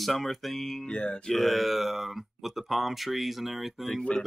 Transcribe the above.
Summer theme. Yeah, that's right. With the palm trees and everything. What